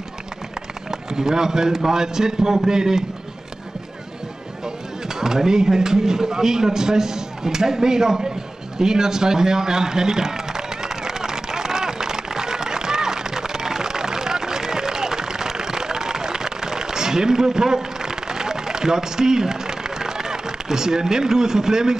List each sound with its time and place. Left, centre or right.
1.1 s speech: centre
5.0 s speech: centre
8.7 s a sound: right